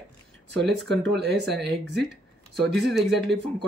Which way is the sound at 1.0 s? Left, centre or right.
Right.